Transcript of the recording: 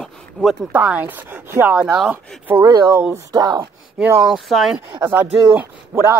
with them things, y'all know, for reals, though. You know what I'm saying? As I do what I